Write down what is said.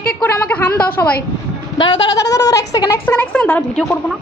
এক এক করে আমাকে হাম দাও সবাই। দাঁড়া দাঁড়া দাঁড়া দাঁড়া, এক সেকেন্ড এক সেকেন্ড এক সেকেন্ড, দাঁড়া, ভিডিও করবো না।